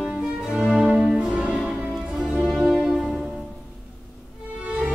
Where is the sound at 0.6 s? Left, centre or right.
Centre.